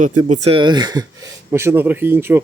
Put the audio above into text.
Бо це машина трохи іншого.